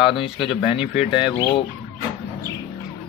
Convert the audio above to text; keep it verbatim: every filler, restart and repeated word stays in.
दूँ, इसके जो बेनिफिट है वो।